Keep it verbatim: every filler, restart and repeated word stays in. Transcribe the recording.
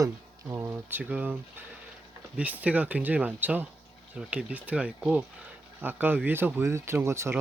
어, 지금 미스트가 굉장히 많죠? 저렇게 미스트가 있고, 아까 위에서 보여드렸던 것처럼.